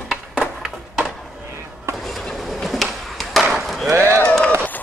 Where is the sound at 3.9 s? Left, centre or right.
Right.